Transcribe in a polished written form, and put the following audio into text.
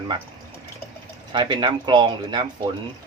หมัก ใช้เป็นน้ำกรองหรือน้ำฝน